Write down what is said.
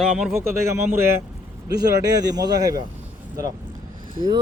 আমার পক্ষ থেকে মামুরে 200 টাকা দিয়ে মজা খাইবা। ধরো।